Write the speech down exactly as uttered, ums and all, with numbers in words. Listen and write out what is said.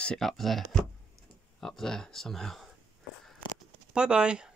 Sit up there. Up there somehow. Bye bye.